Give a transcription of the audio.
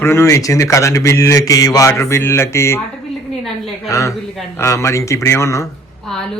ఇప్పుడు నువ్వు ఇచ్చింది కరెంట్ బిల్లుకి, వాటర్ బిల్లుకి. వాటర్ బిల్లుకి నేను అనలే, కరెంట్ బిల్లుకి అనలే. మరి ఇంక ఇప్పుడు ఏమన్నా? పాలు.